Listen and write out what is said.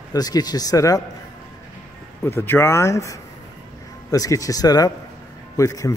Let's get you set up with a drive. Let's get you set up with